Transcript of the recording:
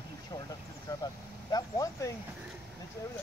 You short up to the crap out. That one thing that's over.